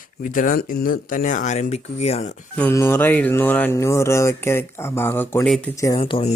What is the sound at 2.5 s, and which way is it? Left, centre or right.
Speech, centre.